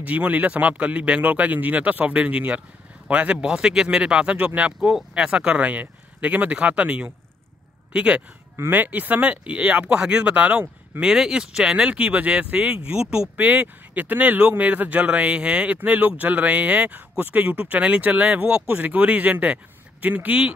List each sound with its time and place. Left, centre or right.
0.0 s speech: right
8.7 s speech: right
11.0 s speech: centre
13.4 s speech: right